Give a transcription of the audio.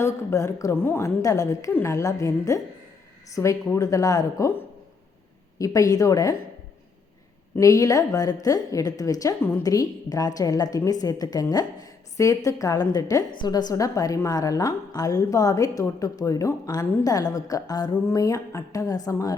அளவுக்கு வறுக்கிறோமோ அந்த அளவுக்கு நல்லா வெந்து சுவை கூடுதலாக இருக்கும். இப்போ இதோட நெய்யில் வறுத்து எடுத்து வச்ச முந்திரி, திராட்சை எல்லாத்தையுமே சேர்த்துக்கங்க. சேர்த்து கலந்துட்டு சுட சுட பரிமாறலாம். அல்வாவே தோற்று போயிடும். அந்த அளவுக்கு அருமையாக அட்டகாசமாக.